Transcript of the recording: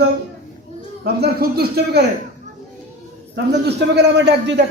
রমজান খুব দুষ্টমি করে, রমজান দুষ্টমি করে আমার ডাক দিয়ে।